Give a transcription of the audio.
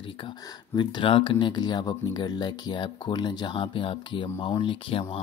तरीका विदड्रा करने के लिए आप अपनी गेटलाइक की ऐप खोल लें, जहाँ पे आपकी अमाउंट लिखी है वहाँ।